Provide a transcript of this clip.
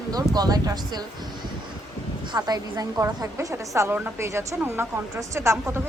সুন্দর গলায় টার্সেল, হাতায় ডিজাইন করা থাকবে, সাথে সালোয়ার পেয়ে যাচ্ছেন, ওড়না কন্ট্রাস্টে। দাম কত?